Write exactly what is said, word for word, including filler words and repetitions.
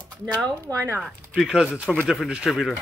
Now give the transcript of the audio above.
No? Why not? Because it's from a different distributor.